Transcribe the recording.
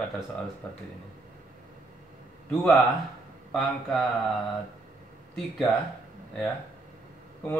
Pada soal seperti ini. 2 pangkat 3 ya.